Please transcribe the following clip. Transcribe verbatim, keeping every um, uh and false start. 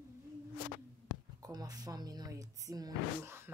Kòman fanmi nou ye, timoun yo?